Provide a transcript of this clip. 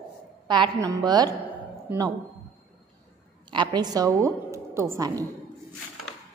પાઠ નંબર 9, આપણે સૌ તોફાની.